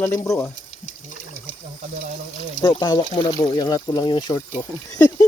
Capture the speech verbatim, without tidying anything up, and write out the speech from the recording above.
Lalim bro ah. Bro, pahawak mo na bro. Iangat ko lang yung short ko.